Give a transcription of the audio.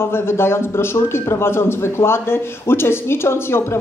Wydając broszurki, prowadząc wykłady, uczestnicząc i